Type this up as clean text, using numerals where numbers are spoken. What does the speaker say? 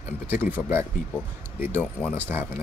And particularly for black people, they don't want us to have an